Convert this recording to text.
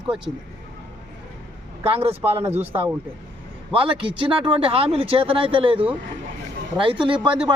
వచ్చింది. కాంగ్రెస్ పాలన చూస్తూ ఉంటే వాళ్ళకి ఇచ్చినటువంటి హామీలు చేతనైతే లేదు, రైతులు ఇబ్బంది.